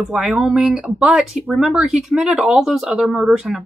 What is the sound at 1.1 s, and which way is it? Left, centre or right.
Speech, centre.